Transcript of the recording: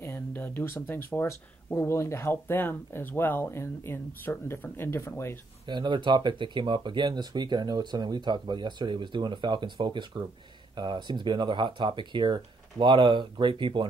And do some things for us. We're willing to help them as well in different ways. Yeah, another topic that came up again this week, and I know it's something we talked about yesterday, was doing a Falcons focus group. Seems to be another hot topic here. A lot of great people.